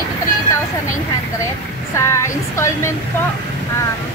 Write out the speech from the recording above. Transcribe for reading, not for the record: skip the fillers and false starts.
3,900. Sa installment po,